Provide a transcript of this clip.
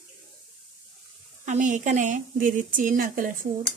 আমি এখানে দিয়ে দিচ্ছি নারকেলের ফুড।